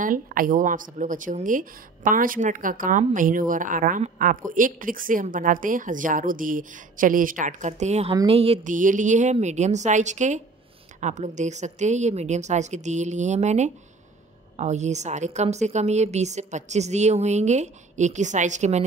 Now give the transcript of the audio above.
I hope आप सब लोग अच्छे होंगे। 5 मिनट का काम, महीनों भर आराम। आपको एक ट्रिक से हम बनाते हैं हज़ारों दिए। चलिए स्टार्ट करते हैं। हमने ये दिए लिए हैं मीडियम साइज के, आप लोग देख सकते हैं ये मीडियम साइज के दिए लिए हैं मैंने। और ये सारे कम से कम ये 20 से 25 दिए होंगे एक ही साइज के मैंने।